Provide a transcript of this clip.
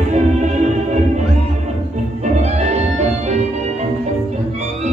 (no speech)